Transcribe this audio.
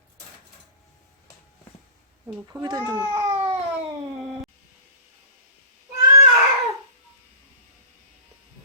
포비돈 좀.